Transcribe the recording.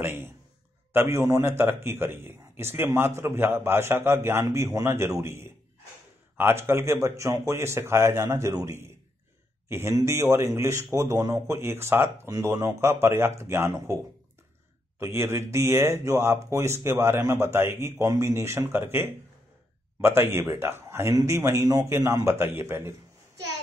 हैं, तभी उन्होंने तरक्की करी है। इसलिए मातृभाषा का ज्ञान भी होना जरूरी है। आजकल के बच्चों को ये सिखाया जाना जरूरी है कि हिंदी और इंग्लिश को दोनों को एक साथ, उन दोनों का पर्याप्त ज्ञान हो। तो ये रिद्धि है जो आपको इसके बारे में बताएगी, कॉम्बिनेशन करके बताइए बेटा। हिंदी महीनों के नाम बताइए पहले।